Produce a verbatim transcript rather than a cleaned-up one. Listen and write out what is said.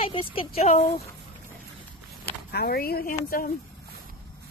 Hi, Biscuit Joe. How are you, handsome?